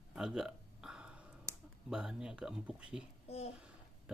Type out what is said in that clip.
Agak bahannya agak empuk sih.